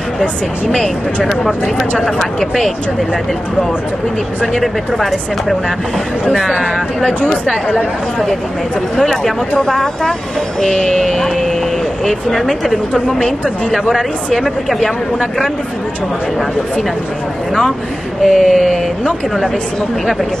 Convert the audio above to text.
Del sentimento, cioè il rapporto di facciata fa anche peggio del divorzio, quindi bisognerebbe trovare sempre la giusta via di mezzo. Noi l'abbiamo trovata e finalmente è venuto il momento di lavorare insieme, perché abbiamo una grande fiducia uno nell'altro, finalmente, no? Non che non l'avessimo prima, perché